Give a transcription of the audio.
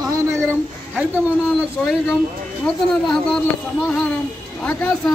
మహానగరం, హరితవనాల సోయగం, నూతన రహదారుల సమాహారం, ఆకాశ.